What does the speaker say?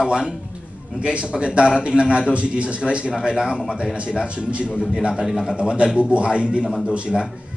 Katawan. Okay, sapagkat darating na nga daw si Jesus Christ, kinakailangan mamatay na sila. Sinunog nila ang kanilang katawan dahil bubuhayin din naman daw sila.